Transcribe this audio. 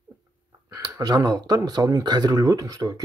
жаңалықтар. Мысалы, мен қазір біліп отырмын, что.